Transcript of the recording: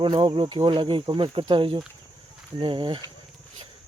નવો બ્લોગ કેવો લાગે એ કમેન્ટ કરતા રહેજો અને.